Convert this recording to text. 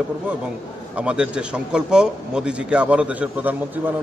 করব এবং আমাদের যে সংকল্প, মোদিজিকে আবারও দেশের প্রধানমন্ত্রী বানানো।